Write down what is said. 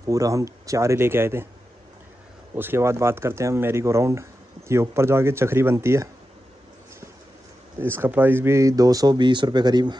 पूरा हम चार ही लेके आए थे। उसके बाद बात करते हैं merry go round. ये ऊपर जाके चक्री बनती है। इसका प्राइस भी 220 रुपये करीब।